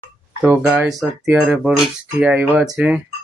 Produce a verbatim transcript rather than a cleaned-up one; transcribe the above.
તો ગાઈસ, અત્યારે ભરૂચથી આવ્યા છે.